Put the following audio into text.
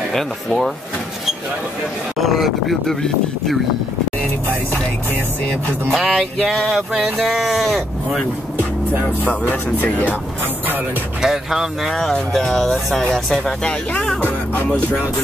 And the floor. The BMW C Series. Anybody say can't see him 'cause the Alright, yeah, Brandon. But we listen to you. Head home now, and that's all I gotta say about that. Yeah. Almost drowned.